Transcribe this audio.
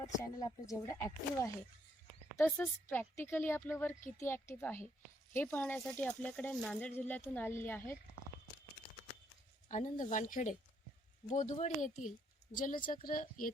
Channel आपलं जेवढं active आहे, तसंच प्रॅक्टिकली आपलं वर्क किती ॲक्टिव्ह आहे हे पाहण्यासाठी आपल्याकडे नांदेड जिल्ह्यातून आलेले आहेत आनंद वानखेडे. बोदवड येथील जलचक्र.